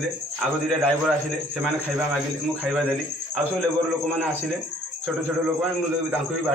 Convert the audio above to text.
ଆଗ ଦୁଇଟା ଡ୍ରାଇଭର ଆସିଲେ, ସେମାନେ ଖାଇବା ମାଗିଲେ, ମୁଁ ଖାଇବା ଦେଲି। ଆଉ ସବୁ ଲେବର ଲୋକମାନେ ଆସିଲେ, ଛୋଟ ଛୋଟ ଲୋକମାନେ, ମୁଁ ତାଙ୍କୁ ବି।